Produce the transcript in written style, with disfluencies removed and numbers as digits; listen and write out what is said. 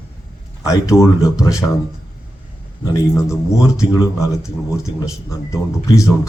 I told Prashant, ನನಗೆ ಇನ್ನೊಂದು 3 ತಿಂಗಳು, 4 ತಿಂಗಳು, 3 ತಿಂಗಳಷ್ಟು ನಾನು don't, please don't.